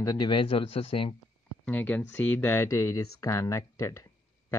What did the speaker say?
The device also same, you can see that it is connected.